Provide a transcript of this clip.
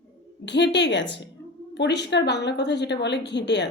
ঘেঁটে গেছে, পরিষ্কার বাংলা কথা যেটা বলে ঘেঁটে।